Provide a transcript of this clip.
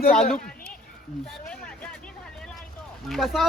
चालू. कसा?